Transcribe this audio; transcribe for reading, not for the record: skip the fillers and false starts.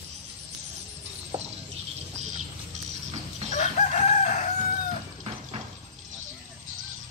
(no speech)